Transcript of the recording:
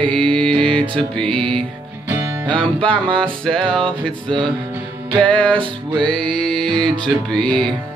To be. I'm by myself, it's the best way to be.